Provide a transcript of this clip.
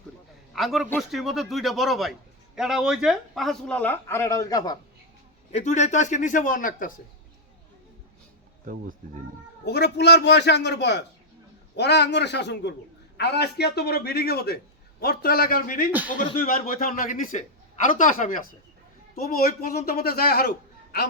আঙ্গুর গোষ্ঠীর মধ্যে দুইটা বড় ভাই, এটা ওই যে পাহাচুলালা আর এটা ওই গাফার, এই দুইটাই তো আজকে নিচে বহন রাখতেছে। তো বুঝতেছি। ওখানে পুলার বয়সে আঙ্গুর বয়স, ওরা আঙ্গুরে শাসন করবো। আর আজকে এত বড় মিটিং এর মধ্যে অর্থ এলাকার মিটিং, ওখানে দুই ভাইয়ের বইথা নাকি নিচে, আরো তো আসামি আছে, তবু ওই পর্যন্ত মধ্যে যায় হারুক।